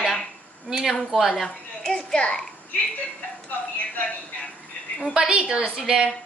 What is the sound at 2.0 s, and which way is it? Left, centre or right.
Speech, centre.